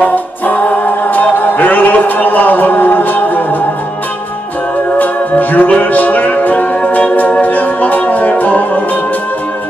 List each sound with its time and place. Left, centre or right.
0.0 s music: left
0.7 s chant: left
4.9 s music: left